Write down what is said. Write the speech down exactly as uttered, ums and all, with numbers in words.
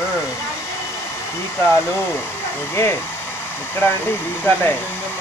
ఈ కాలు. ఓకే, ఇక్కడ అంటే ఇది ఈ కాలే.